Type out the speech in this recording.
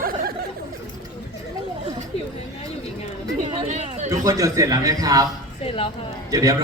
ทุกคนจดเสร็จแล้วไหมครับ เสร็จแล้วค่ะ เดี๋ยวเรียบ